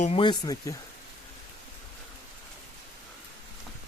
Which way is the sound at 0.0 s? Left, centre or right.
Left.